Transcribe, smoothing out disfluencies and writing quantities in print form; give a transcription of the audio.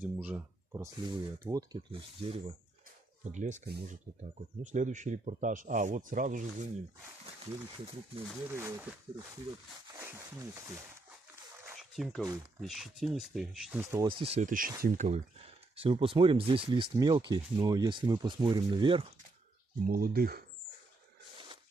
Уже порослевые отводки, то есть дерево под леской может вот так вот. Ну, следующий репортаж. А, вот сразу же за ним. Следующее крупное дерево — это птеросфирок щетинистый. Щетинковый. Есть щетинистый, щетинисто-волосистый, это щетинковый. Если мы посмотрим, здесь лист мелкий, но если мы посмотрим наверх, у молодых